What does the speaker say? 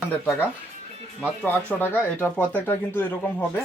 100 টাকা, মাত্র 800 টাকা। এটা প্রত্যেকটা কিন্তু এরকম হবে।